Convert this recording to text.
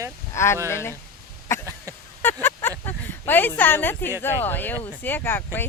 આ લે લે. પૈસા નથી જો, એવું છે કાક. પૈસા.